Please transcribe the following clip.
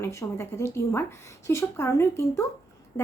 অনেক সময় দেখা যায় টিউমার, সেসব কারণেও কিন্তু।